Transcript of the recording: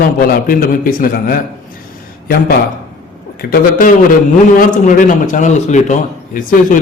போல அப்படின்ற மாதிரி பேசினிருக்காங்க. ஏன்பா கிட்டத்தட்ட ஒரு 3 வாரத்துக்கு முன்னாடியே நம்ம சேனலில் சொல்லிட்டோம், எஸ்.ஏ.